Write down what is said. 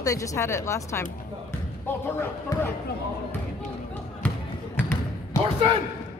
They just had it last time. Oh, turn around, turn around. Carson!